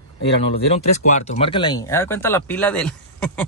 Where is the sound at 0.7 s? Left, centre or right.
Centre.